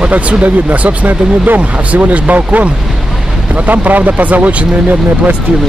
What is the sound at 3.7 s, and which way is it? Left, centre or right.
Speech, right.